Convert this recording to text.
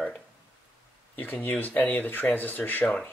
You can use any of the transistors shown.